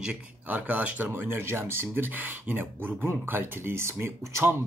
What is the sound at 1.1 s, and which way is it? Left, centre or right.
Speech, right.